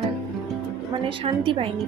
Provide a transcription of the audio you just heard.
মানে শান্তি পাইনি।